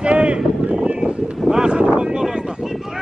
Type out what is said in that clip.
Lasă după golul ăsta.